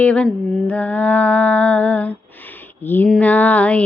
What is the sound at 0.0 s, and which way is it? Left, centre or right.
Female singing, centre.